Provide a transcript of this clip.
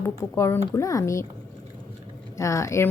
উপকরণগুলো আমি এর।